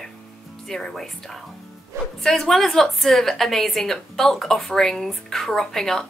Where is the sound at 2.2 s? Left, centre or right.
Centre.